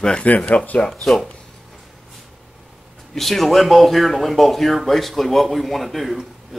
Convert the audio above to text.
Back then, it helps out. So you see the limb bolt here and the limb bolt here. Basically what we want to do